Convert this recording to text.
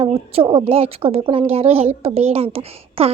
ಹುಚ್ಚು, ಒಬ್ಬಳೇ ಹಚ್ಕೋಬೇಕು, ನನಗೆ ಯಾರೂ ಹೆಲ್ಪ್ ಬೇಡ ಅಂತ.